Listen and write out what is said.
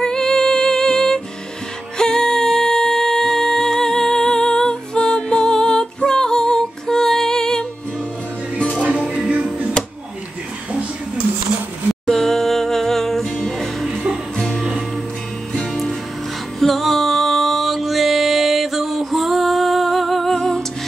Evermore proclaim. Long lay the world.